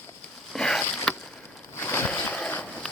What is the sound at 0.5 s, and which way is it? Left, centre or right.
Rowboat, centre.